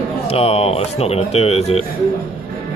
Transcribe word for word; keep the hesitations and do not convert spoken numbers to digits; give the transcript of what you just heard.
Oh, it's not going to do it, is it?